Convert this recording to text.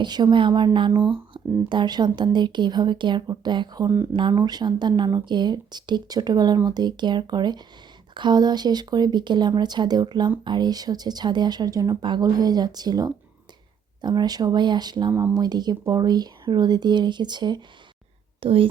একসময় আমার নানু তার সন্তানদেরকে এইভাবে কেয়ার করতো, এখন নানুর সন্তান নানুকে ঠিক ছোটোবেলার মতোই কেয়ার করে। খাওয়া দাওয়া শেষ করে বিকেলে আমরা ছাদে উঠলাম, আর এসে হচ্ছে ছাদে আসার জন্য পাগল হয়ে যাচ্ছিল। তো আমরা সবাই আসলাম, আম্মু এদিকে বড়ই রোদে দিয়ে রেখেছে। তো এই।